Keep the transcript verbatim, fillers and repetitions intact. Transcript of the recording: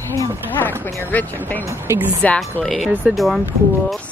Pay them back when you're rich and famous. Exactly. There's the dorm pool.